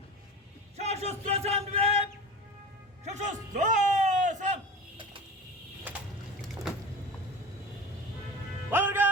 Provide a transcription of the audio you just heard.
সশস্ত্র সালাম দিবে, সশস্ত্র সালাম।